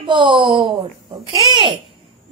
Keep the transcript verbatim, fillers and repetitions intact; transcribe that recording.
Board. Okay.